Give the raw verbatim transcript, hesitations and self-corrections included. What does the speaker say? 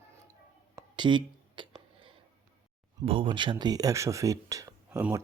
ঠিক ভুবন শান্তি একশো ফিট। মূর্তি।